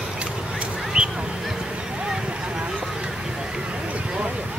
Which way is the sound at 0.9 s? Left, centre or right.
Right.